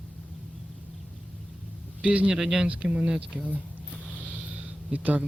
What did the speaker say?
Пізні радянські монетки, але і так.